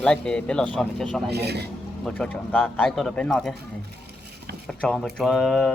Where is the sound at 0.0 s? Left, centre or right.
Centre.